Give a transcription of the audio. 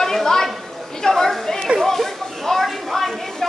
Like, it's your birthday, go drink Bacardi like it's your